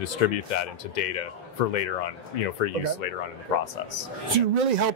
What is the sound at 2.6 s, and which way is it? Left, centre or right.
Speech, left.